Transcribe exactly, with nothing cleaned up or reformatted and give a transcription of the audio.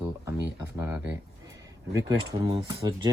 তো আমি আপনারা রিকোয়েস্ট করবো।